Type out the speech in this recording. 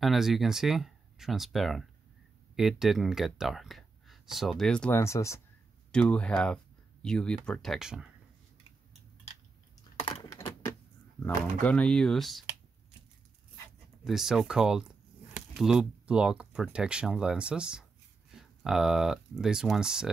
And as you can see, transparent. It didn't get dark. So these lenses do have UV protection. Now I'm gonna use the so-called BluBlock protection lenses. These ones